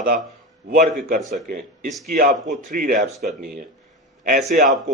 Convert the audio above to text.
Work कर सकें। इसकी आपको 3 रैप्स करनी है। ऐसे आपको।